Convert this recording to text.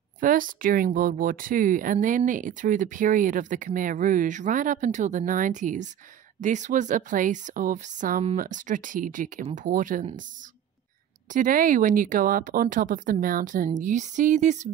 First during World War II and then through the period of the Khmer Rouge, right up until the 90s, this was a place of some strategic importance. Today, when you go up on top of the mountain, you see this